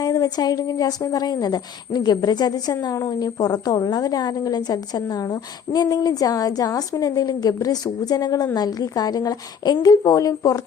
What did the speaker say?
വെച്ചായിരിക്കും Jasmine പറയുന്നത്. ഇനി ഗബ്രി ചതിച്ചെന്നാണോ, ഇനി പുറത്തുള്ളവരാരെങ്കിലും ചതിച്ചെന്നാണോ, ഇനി എന്തെങ്കിലും ജാസ്മിൻ എന്തെങ്കിലും ഗബ്രി സൂചനകൾ നൽകി കാര്യങ്ങൾ എങ്കിൽ പോലും പുറത്ത്.